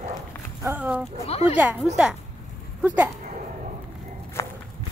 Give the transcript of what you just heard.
Uh-oh. Who's that? Who's that? Who's that?